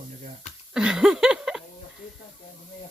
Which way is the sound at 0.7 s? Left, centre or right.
Centre.